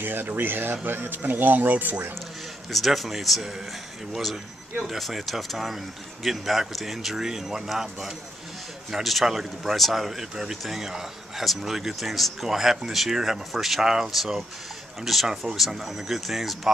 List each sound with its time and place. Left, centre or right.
0.0 s speech: right
2.7 s speech: centre